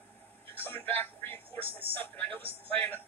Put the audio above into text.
You're coming back with reinforcements, something. I know this plan.